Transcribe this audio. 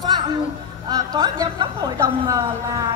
Có giám đốc hội đồng là.